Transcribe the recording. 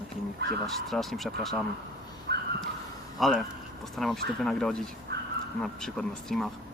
Filmik, gdzie was strasznie przepraszamy. Ale postaram się to wynagrodzić, na przykład na streamach.